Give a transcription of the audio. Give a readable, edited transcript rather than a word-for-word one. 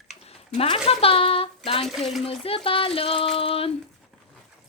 Merhaba, ben kırmızı balon.